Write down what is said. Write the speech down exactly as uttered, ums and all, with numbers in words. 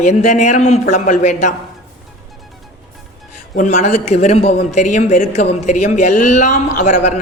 எந்த நேரமும் புலம்பல் வேண்டாம். உன் மனதுக்கு விரும்பவும் தெரியும், வெறுக்கவும் தெரியும். எல்லாம் அவரவர்.